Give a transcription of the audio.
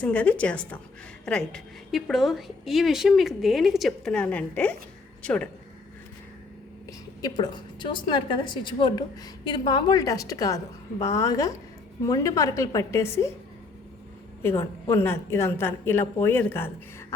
అది చేస్తాం. రైట్. ఇప్పుడు ఈ విషయం మీకు దేనికి చెప్తున్నానంటే చూడండి, ఇప్పుడు చూస్తున్నారు కదా స్విచ్ బోర్డు, ఇది మామూలు డస్ట్ కాదు, బాగా మొండి మరకలు పట్టేసి ఇగో ఉన్నది. ఇదంతా ఇలా పోయేది కాదు.